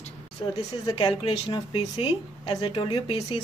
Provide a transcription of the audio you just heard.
So this is the calculation of PC. As I told you, PC